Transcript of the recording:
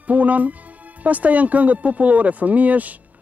Punën, pastaj janë këngët popullore fëmijësh.